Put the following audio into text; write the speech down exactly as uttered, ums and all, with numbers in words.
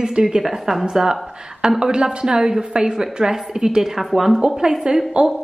Do give it a thumbs up. Um, I would love to know your favourite dress if you did have one, or playsuit, or